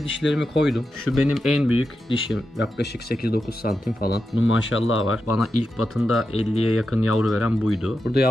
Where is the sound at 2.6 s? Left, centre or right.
Left.